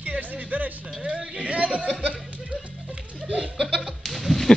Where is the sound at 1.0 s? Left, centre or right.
Right.